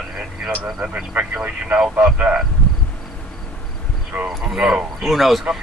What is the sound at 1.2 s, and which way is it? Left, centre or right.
Speech, right.